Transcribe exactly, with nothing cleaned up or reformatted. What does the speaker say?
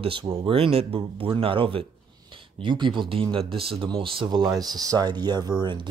This world. We're in it, but we're not of it. You people deem that this is the most civilized society ever and